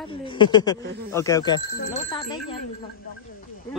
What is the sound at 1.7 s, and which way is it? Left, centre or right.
Speech, left.